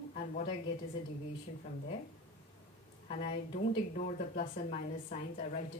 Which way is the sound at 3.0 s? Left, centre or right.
Left.